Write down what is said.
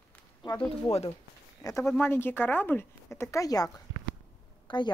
Кладут воду. Это вот маленький корабль, это каяк. Каяк.